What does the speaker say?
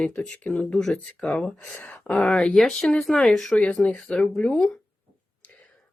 Ниточки, ну дуже цікаво. Я ще не знаю, що я з них зроблю.